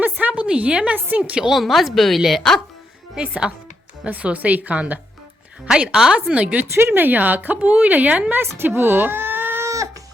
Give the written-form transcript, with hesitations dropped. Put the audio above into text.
Ama sen bunu yiyemezsin ki. Olmaz böyle. Al. Neyse al. Nasıl olsa yıkandı. Hayır, ağzına götürme ya. Kabuğuyla yenmez ki bu.